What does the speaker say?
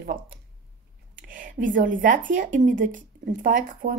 живот. Визуализация и медитация. Това е какво е.